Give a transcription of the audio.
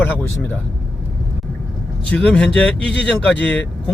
하고 있습니다. 지금 현재 이 지점까지.